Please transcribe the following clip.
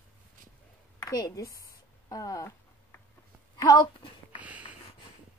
Okay, this, help.